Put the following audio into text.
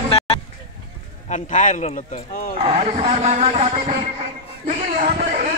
अंठायर लो तो। और इस बार मारना चाहते थे, लेकिन यहाँ पर।